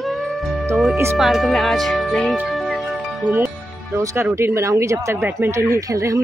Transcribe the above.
तो इस पार्क में आज नहीं घूमूँ, रोज़ का रूटीन बनाऊंगी जब तक बैडमिंटन नहीं खेल रहे हम।